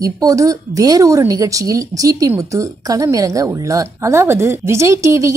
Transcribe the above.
இப்போது வேறு ஒரு நிகழ்ச்சியில் ஜிபி முத்து களமிறங்க உள்ளார். அதாவது விஜய் டிவியில்.